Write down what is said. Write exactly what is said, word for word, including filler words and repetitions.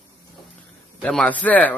That my set.